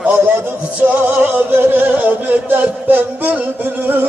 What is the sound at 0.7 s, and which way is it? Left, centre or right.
Music, right.